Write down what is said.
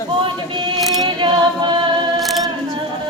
Будь біля мене.